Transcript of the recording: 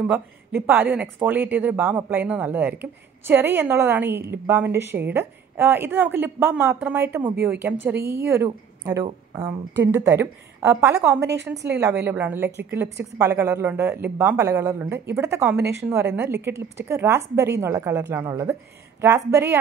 Lip ആദ്യം ഒന്ന് exfoliate ചെയ്തൊരു ബാം അപ്ലൈ ചെയ്യുന്നത് നല്ലതായിരിക്കും. ചെറി എന്നുള്ളതാണ് ഈ ലിപ് ബാമിന്റെ ഷെയ്ഡ്. ഇത് നമുക്ക് ലിപ് ബാം മാത്രമായിട്ടും ഉപയോഗിക്കാം. ചെറിയൊരു ടിൻറ്റ് തരും. പല കോമ്പിനേഷൻസിൽ അവൈലബിൾ ആണ്. Like liquid lipsticks പല കളറിലുണ്ട്, ലിപ് ബാം പല കളറിലുണ്ട്. ഇവിടുത്തെ കോമ്പിനേഷൻ എന്ന് പറയുന്നത് liquid lipstick raspberry എന്നുള്ള കളറിലാണുള്ളത്. റാസ്ബെറി.